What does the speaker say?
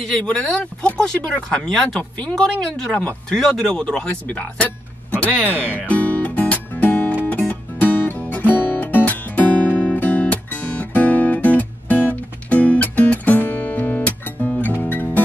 이제 이번에는 percussive를 가미한 좀 fingering 연주를 한번 들려드려 보도록 하겠습니다. 셋, 넷.